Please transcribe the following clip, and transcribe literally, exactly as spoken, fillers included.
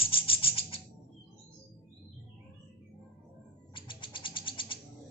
(no speech)